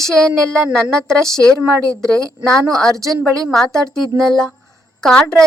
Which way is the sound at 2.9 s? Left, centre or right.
Right.